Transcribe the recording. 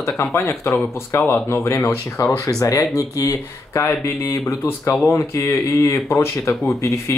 Это компания, которая выпускала одно время очень хорошие зарядники, кабели, Bluetooth-колонки и прочие такую периферию.